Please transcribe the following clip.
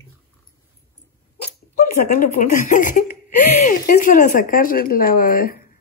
¿Cómo sacarle punta? Es para sacar la.